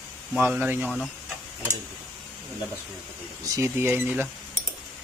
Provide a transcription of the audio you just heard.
Mahal na rin yung ano, Labas mo. CDI nila.